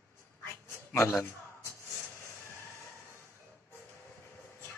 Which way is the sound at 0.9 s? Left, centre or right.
Left.